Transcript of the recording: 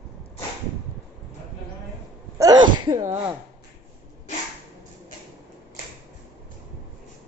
हाँ।